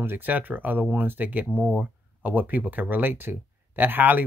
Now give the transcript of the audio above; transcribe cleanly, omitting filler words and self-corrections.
etc., are the ones that get more of what people can relate to. That highly